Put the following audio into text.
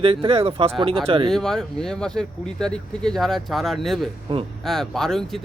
তারিখ থেকে একদম ফার্স্ট পটিংয়ের চারা। মে মাসের 20 তারিখ থেকে যারা চারা নেবে, হ্যাঁ, 12 ইঞ্চিতে।